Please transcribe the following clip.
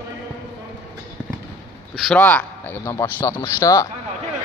Büşra rəqibdən baş uzatmışdı.